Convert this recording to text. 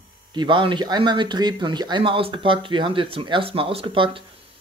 Die war noch nicht einmal im Betrieb, noch nicht einmal ausgepackt. Wir haben sie jetzt zum ersten Mal ausgepackt.